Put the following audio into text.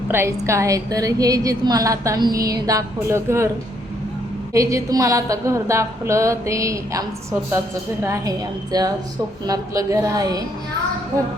Price काय आहे. तर हे जे तुम्हाला आता मी दाखवलं घर, हे जे तुम्हाला आता घर दाखवलं ते आमचं स्वतःचं घर आहे, आमच्या स्वप्नातलं घर आहे. खूप.